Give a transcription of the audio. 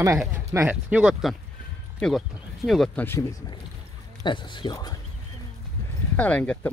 Mehet, mehet. Nyugodtan, nyugodtan, nyugodtan simizd meg. Ez az, jó. Elengedtem.